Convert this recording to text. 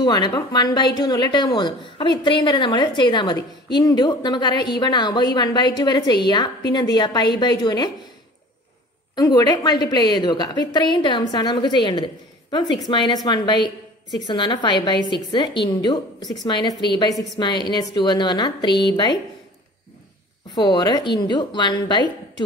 ആണ്. അപ്പം 1 ബൈ 2 എന്നുള്ള ടേം വന്നു. അപ്പൊ ഇത്രയും വരെ നമ്മൾ ചെയ്താൽ മതി. ഇൻറ്റു നമുക്കറിയാം ഈവൺ ആകുമ്പോൾ ഈ 1 ബൈ 2 വരെ ചെയ്യുക, പിന്നെ എന്ത് ചെയ്യുക? പൈ ബൈ ടുവിനെ കൂടെ മൾട്ടിപ്ലൈ ചെയ്ത് നോക്കുക. അപ്പൊ ഇത്രയും ടേംസ് ആണ് നമുക്ക് ചെയ്യേണ്ടത്. അപ്പം 6 മൈനസ് 1 ബൈ 6 എന്ന് പറഞ്ഞാൽ 5 by 6 into 6 minus 3 by 6 minus 2 എന്ന് പറഞ്ഞാൽ 3 by 4 into 1 by 2.